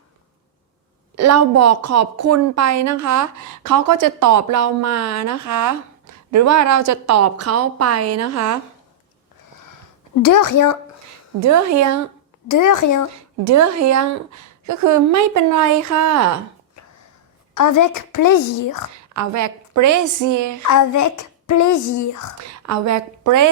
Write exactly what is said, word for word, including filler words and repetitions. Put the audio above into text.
เราบอกขอบคุณไปนะคะเขาก็จะตอบเรามานะคะหรือว่าเราจะตอบเขาไปนะคะ De rien. De rien. De rien. De rien ก็คือไม่เป็นไรค่ะ Avec plaisir. Avec plaisir. Avec plaisir. Avec.